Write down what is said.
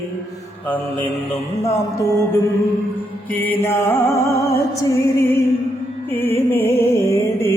അന്നെന്നും നാം തൂകും കിനാച്ചിരി ഈ മേടി.